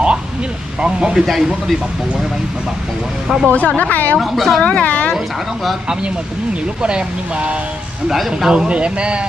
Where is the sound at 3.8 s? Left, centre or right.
Left.